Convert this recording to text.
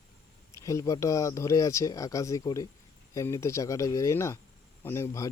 হেল্পারটা ধরে আছে আকাশি করে, এমনিতে চাকাটা বেরোয় না, অনেক ভারী।